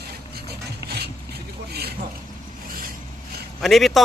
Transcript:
อันนี้พี่ต้